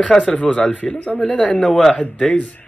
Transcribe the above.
خاسر فلوس على الفيلم زعما، لا ان واحد دايز.